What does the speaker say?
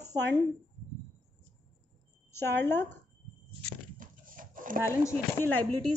Fund 4 lakh, balance sheet की liability.